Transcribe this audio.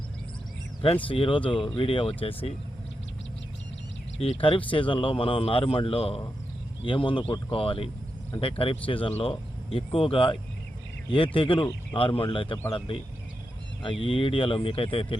Friends, ఈరోజు video వచ్చేసి ఈ ఖరీఫ్ సీజన్లో మనం నారుమడిలో ఏ మందు కొట్టుకోవాలి అంటే ఖరీఫ్ సీజన్లో ఎక్కువగా ఏ తెగులు నారుమడిలో అయితే పడద్ది, ఈ వీడియోలో మీకైతే.